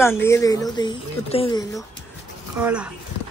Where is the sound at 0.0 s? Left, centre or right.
Centre.